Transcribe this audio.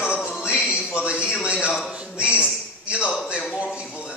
Going to believe for the healing of these, you know, there are more people than